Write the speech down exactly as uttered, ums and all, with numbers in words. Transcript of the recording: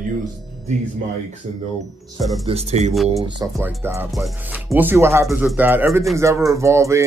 Use these mics and they'll set up this table and stuff like that. But we'll see what happens with that. Everything's ever evolving.